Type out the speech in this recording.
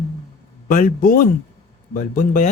Balbon. Balbon ba yan?